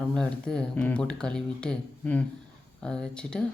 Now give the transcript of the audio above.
எடுத்து உப்பு போட்டு கழுவிட்டு அதை வச்சுட்டு.